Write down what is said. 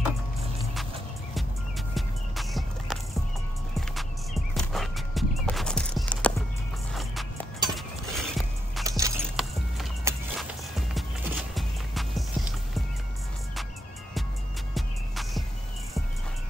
(no speech)